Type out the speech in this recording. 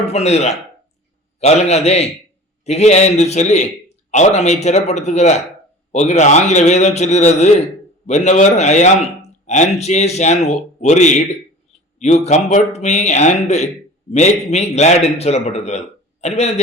பண்ணுகிறார். கலங்காதே, திகையாதே என்று சொல்லி அவர் நம்மை திடப்படுத்துகிறார். போகிற ஆங்கில வேதம் சொல்கிறது, "Whenever I am anxious and worried, you comfort me and make me glad" என்று சொல்லப்பட்டிருக்கிறது. அருமையான.